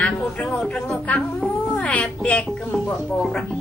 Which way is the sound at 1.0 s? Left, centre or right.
Centre.